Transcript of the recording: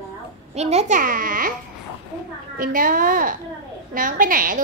วินเดอร์จ๋า วินเดอร์ น้องไปไหนอะลูก?